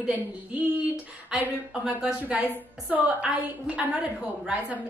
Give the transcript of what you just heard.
Wooden lid. Oh my gosh, you guys. So we are not at home, right? I'm